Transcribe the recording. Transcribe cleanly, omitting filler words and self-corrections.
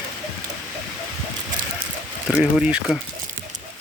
Три горішка.